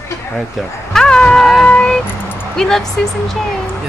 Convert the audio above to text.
Right there. Hi! We love Susan Jane.